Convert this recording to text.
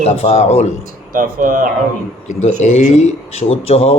তাফাউল। তাফাউল। কিন্তু এই সুউচ্চ হওয়া।